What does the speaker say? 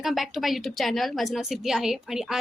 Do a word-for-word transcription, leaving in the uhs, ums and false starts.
Welcome back to my YouTube channel. माझं नाव सिद्धी आहे आणि आज.